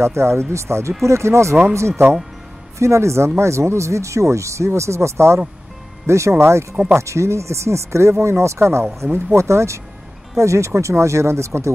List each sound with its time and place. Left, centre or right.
0.0 s speech: right
2.8 s speech: right
10.3 s speech: right